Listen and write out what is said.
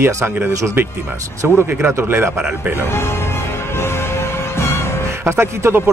Sangre de sus víctimas. Seguro que Kratos le da para el pelo. Hasta aquí todo por